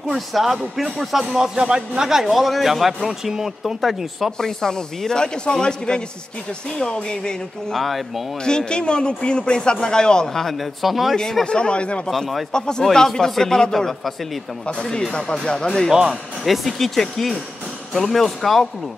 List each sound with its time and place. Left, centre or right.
0.1 s speech: centre
4.4 s speech: centre
7.7 s speech: centre
8.5 s speech: left
10.6 s speech: centre
11.4 s speech: left
15.9 s speech: centre
16.4 s speech: centre